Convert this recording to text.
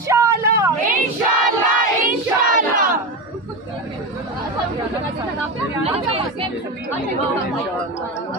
इंशाअल्लाह, इंशाअल्लाह, इंशाअल्लाह।